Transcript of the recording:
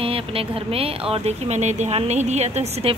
अपने घर में। और देखिए मैंने ध्यान नहीं दिया तो इसने।